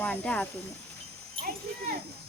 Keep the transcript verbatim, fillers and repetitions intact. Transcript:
అంటే ఆపింది.